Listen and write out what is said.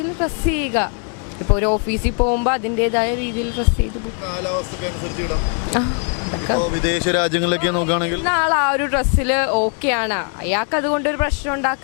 Dress ചെയ്യുക. ഇപ്പോൾ ഒരു ഓഫീസിൽ പോകുമ്പോൾ അതിന്റെതായ രീതിയിൽ ഡ്രസ്സ് ചെയ്ത് പോകും. കാലാവസ്ഥക്ക് അനുസരിച്ച് ഇടാം. അതൊക്കെ. ഇപ്പോൾ വിദേശ രാജ്യങ്ങളിലൊക്കെ നോക്കുകയാണെങ്കിൽ നാളെ ആ ഒരു ഡ്രസ്സിൽ ഓക്കെയാണ്, അയാൾക്ക് അതുകൊണ്ടൊരു പ്രശ്നം.